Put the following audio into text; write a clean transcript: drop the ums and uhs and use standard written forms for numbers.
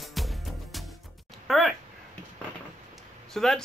Alright. So that's